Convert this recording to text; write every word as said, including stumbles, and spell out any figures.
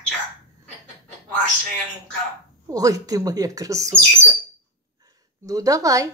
Ваша мука. Ой, ты моя красотка. Ну, давай.